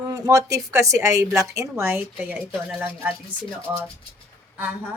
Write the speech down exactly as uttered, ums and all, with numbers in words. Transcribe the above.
Motif kasi ay black and white, kaya ito na lang yung ating sinuot. Aha.